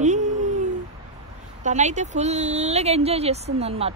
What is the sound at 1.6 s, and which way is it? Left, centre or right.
Speech, right.